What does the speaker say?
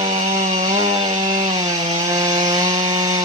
(no speech)